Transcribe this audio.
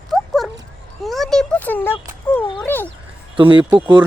পুকুর নদী পছন্দ করে। তুমি পুকুর।